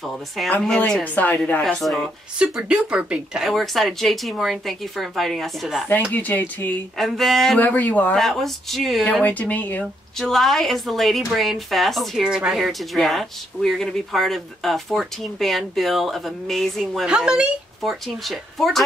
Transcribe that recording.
The Sam I'm really Hinton excited, actually. Festival. Super duper big time. And we're excited. JT Mooring, thank you for inviting us to that. Thank you, JT. And then whoever you are. That was June. Can't wait to meet you. July is the Lady Brain Fest here at the Heritage Ranch. We are going to be part of a 14-band bill of amazing women. How many? 14 chicks. 14.